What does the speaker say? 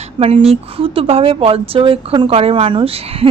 মানে নিখুঁতভাবে পর্যবেক্ষণ করে মানুষ।